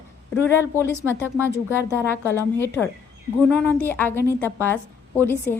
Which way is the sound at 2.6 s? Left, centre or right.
Centre.